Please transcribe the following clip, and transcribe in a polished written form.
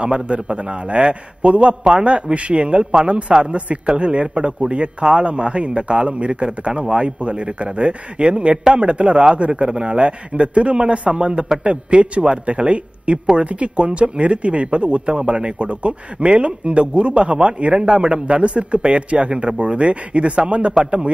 அமர்ந்திருப்பதனால பொதுவா பண விஷயங்கள், பணம் சார்ந்த சிக்கல்கள் ஏற்படக்கூடிய காலமாக இந்த காலம் இருக்கிறதுக்கான வாய்ப்புகள் இருக்கிறது. எனும் 8ஆம் இடத்துல ராகு இருக்கிறதுனால இந்த திருமண சம்பந்தப்பட்ட பேச்சுவார்த்தைகளை இப்பொழுதைக்கு கொஞ்சம் நிறுத்தி வைப்பது உத்தம பலனை கொடுக்கும். மேலும் இந்த குரு பகவான் 2ஆம் இடம் தனுசிற்கு பெயர்ச்சியாகின்ற பொழுது இது சம்பந்தப்பட்ட